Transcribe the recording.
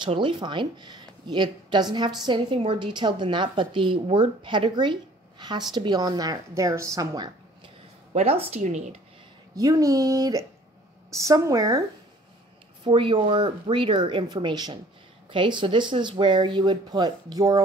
Totally fine. It doesn't have to say anything more detailed than that, but the word pedigree has to be on there somewhere. What else do you need? You need somewhere for your breeder information. Okay, so this is where you would put your